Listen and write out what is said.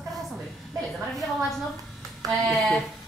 Quero a reação dele. Beleza, maravilha, vamos lá de novo.